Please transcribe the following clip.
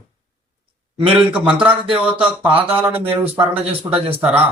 మీరు ఇంకా మంత్రాది దేవత పాదాలను మీరు స్మరణ చేసుకుంటా చేస్తారా?